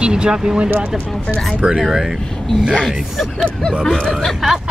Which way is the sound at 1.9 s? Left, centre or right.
Centre.